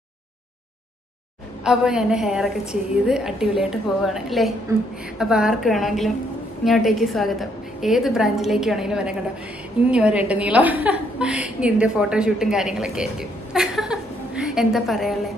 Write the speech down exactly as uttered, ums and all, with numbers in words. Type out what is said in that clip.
അപ്പോൾ ഞാൻ ഹെയറൊക്കെ ചെയ്ത് അടിപൊളിയായിട്ട് പോവുകയാണ് അല്ലേ? അപ്പോൾ ആർക്ക് വേണമെങ്കിലും ഇങ്ങോട്ടേക്ക് സ്വാഗതം. ഏത് ബ്രാഞ്ചിലേക്ക് വേണമെങ്കിലും വരാൻ കേട്ടോ. ഇനി വരെ ഉണ്ട് നീളം. ഇനി ഇതിന്റെ ഫോട്ടോഷൂട്ടും കാര്യങ്ങളൊക്കെ ആയിരിക്കും. എന്താ പറയാനുള്ളേ?